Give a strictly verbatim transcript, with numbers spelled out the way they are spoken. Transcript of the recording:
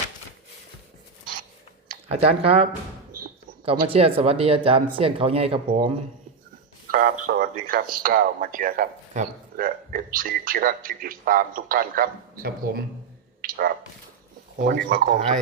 อาจารย์ครับก็มาเชียร์สวัสดีอาจารย์เซียนเขาใหญ่ครับผม ครับ สวัสดีครับก้าวมาเชียร์ครับ ครับ และ FC ที่รักที่ติดตามทุกท่านครับ ครับผม ครับ โค้ง วันนี้มาโค้ง สุดท้าย